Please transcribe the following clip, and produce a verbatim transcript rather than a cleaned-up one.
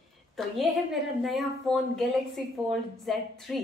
तो ये है मेरा नया phone Galaxy Fold Z three.